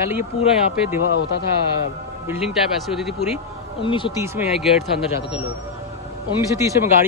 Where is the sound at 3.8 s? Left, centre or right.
Centre.